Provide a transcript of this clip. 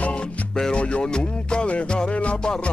Pero yo nunca dejaré la parranda.